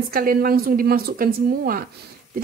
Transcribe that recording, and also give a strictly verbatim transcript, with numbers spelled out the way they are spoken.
Sekalian langsung dimasukkan semua. Jadi